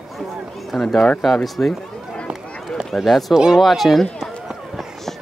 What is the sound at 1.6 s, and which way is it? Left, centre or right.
Speech, left.